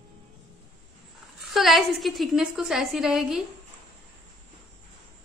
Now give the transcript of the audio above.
So guys, इसकी thickness कुछ ऐसी रहेगी।